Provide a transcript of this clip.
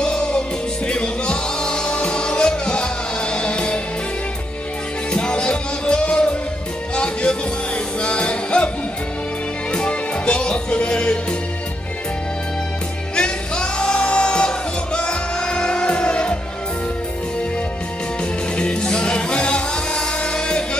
Toekomst in ons allebei. Zij maar nooit, maak je voor mij vrij. Heel goed. Wat voor week, dit gaat voorbij. Ik schrijf mijn eigen.